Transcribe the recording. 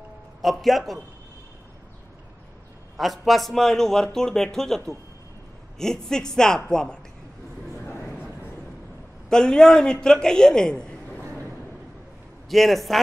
અબ ક્યાં કરું? આસપાસમાં એનું વર્તુળ બેઠું જ હતું હિત શિક્ષા આપવા માટે. કલ્યાણ મિત્ર કહીએ ને એને, જે એને.